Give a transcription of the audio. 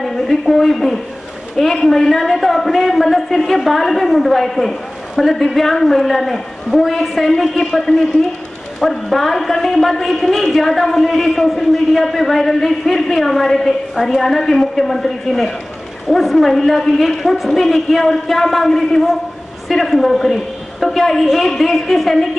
नहीं मिल रही कोई भी। एक महिला ने तो अपने मतलब सिर के बाल भी मुंडवाए थे, मतलब दिव्यांग महिला ने, वो एक सैनिक की पत्नी थी और बाल करने के बाद इतनी ज्यादा वो lady social media पे वायरल रही, फिर भी हमारे हरियाणा के मुख्यमंत्री जी ने उस महिला के लिए कुछ भी नहीं किया। और क्या मांग रही थी वो? सिर्फ नौकरी। तो क्या ये एक देश के सैनिक?